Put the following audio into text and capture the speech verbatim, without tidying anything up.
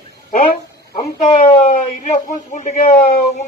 ఆ? అంత ఇర్రెస్పాన్సిబిలిటీగా.